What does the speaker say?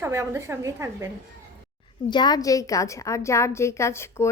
সবাই আমাদের সঙ্গেই থাকবেন। যার যেই কাজ আর যার যেই কাজ।